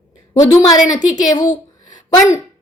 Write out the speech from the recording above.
વધુ મારે નથી કહેવું, પણ.